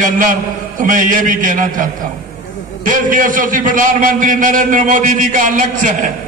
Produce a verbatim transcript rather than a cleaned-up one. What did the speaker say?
अंदर। तो मैं ये भी कहना चाहता हूं, देश के यशस्वी प्रधानमंत्री नरेंद्र मोदी जी का लक्ष्य है।